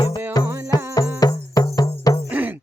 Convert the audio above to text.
बेओला।